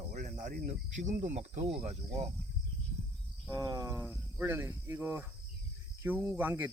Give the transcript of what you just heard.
원래 날이 지금도 막 더워가지고 원래는 이거 기후 관계.